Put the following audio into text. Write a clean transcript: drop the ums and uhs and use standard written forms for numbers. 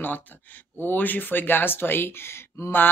Nota. Hoje foi gasto aí mais.